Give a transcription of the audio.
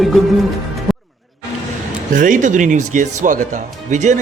ರೈತ ಧ್ವನಿ ನ್ಯೂಸ್ಗೆ ಸ್ವಾಗತ. ವಿಜಯನಗರ.